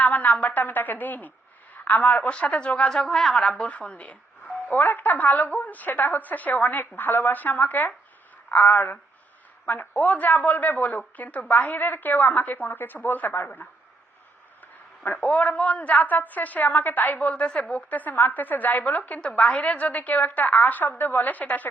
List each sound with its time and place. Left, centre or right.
0.0 s a woman's voice: left
2.9 s speech: centre
3.6 s a woman's voice: left
4.7 s a woman's voice: left
15.0 s a woman's voice: left
19.2 s a woman's voice: left